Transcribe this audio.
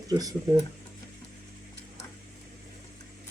Сюди.